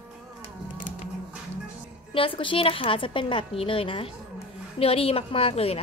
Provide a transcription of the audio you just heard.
เนื้อสกุชชี่นะคะจะเป็นแบบนี้เลยนะ เนื้อดีมากๆเลยนะ